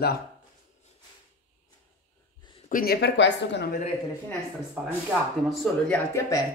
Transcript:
Quindi è per questo che non vedrete le finestre spalancate, ma solo gli alti aperti.